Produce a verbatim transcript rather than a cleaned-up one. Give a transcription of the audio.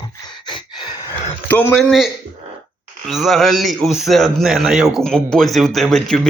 То мені взагалі усе одне, на якому боці в тебе тюбі.